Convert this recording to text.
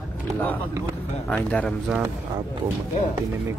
ला। आइंदा रमज़ान आपको मक्का मदीने में।